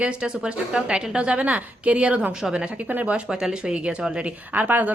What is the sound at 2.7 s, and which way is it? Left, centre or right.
Speech, right.